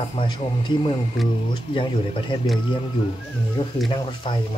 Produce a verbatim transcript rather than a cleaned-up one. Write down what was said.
ลับมาชมที่เมืองบรูซยังอยู่ในประเทศเบลเยียมอยู่ อันนี้ก็คือนั่งรถไฟ